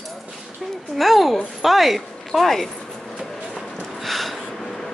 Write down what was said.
No, why? Why?